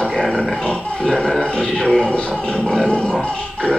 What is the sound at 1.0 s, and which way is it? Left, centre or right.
Dog, centre.